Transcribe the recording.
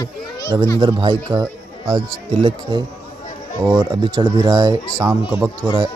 रविंदर भाई का आज तिलक है और अभी चढ़ भी रहा है, शाम का वक्त हो रहा है।